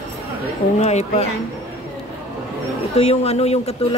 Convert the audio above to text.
Oo nga, eh pa. Ito yung ano, yung katulad.